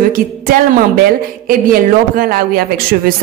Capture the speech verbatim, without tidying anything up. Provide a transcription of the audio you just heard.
Ki tèlman bèl, ebyen lè w pran lari avèk cheve sa.